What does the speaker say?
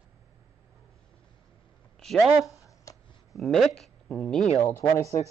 Jeff McNeil, 26.